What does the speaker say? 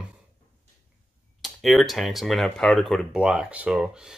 Air tanks, I'm going to have powder coated black. So